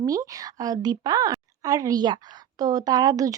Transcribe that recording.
দীপা আর রিয়া। তো তারা দুজন।